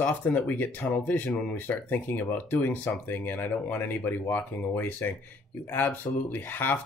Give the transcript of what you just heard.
Often that we get tunnel vision when we start thinking about doing something, and I don't want anybody walking away saying, you absolutely have